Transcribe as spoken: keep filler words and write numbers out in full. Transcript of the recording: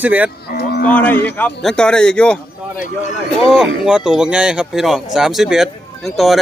สิบเอ็ด ต่อได้อีกครับ ยังต่อได้อีกอยู่ ต่อได้เยอะเลย โอ้งัวตัวบักใหญ่ครับพี่น้องสามสิบเอ็ดยังต่อได้.